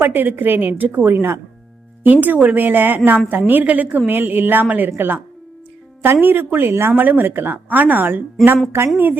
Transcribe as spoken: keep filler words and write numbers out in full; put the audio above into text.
பட்டிருக்கிறேன் என்று கூறினார். இன்று ஒருவேளை நாம் தண்ணீர்களுக்கு மேல் இல்லாமல் இருக்கலாம், தண்ணீருக்குள் இல்லாமலும் இருக்கலாம். ஆனால் நம் கண்.